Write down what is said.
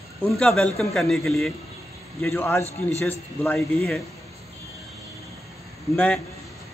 उनका welcome करने के लिए ये जो आज की नशिस्त बुलाई गई है, मैं।